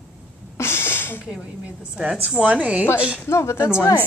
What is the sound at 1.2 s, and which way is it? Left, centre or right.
A woman's voice, right.